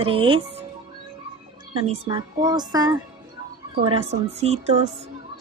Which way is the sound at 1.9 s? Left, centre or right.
Centre.